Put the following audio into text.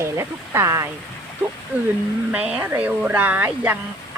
และทุกข์ตาย ทุกข์อื่นแม้เลวร้ายยัง